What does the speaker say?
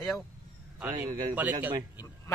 Ayaw. Ani, palit ka.